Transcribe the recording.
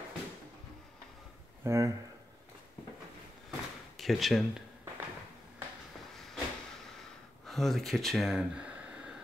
There. Kitchen. Oh, the kitchen.